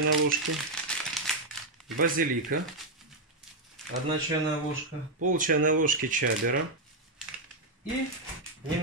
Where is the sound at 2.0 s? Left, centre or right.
Right.